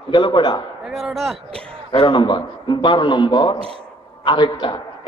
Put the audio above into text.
গেল কয়টা? 11টা। 11 নম্বর। 12 নম্বর আরেকটা।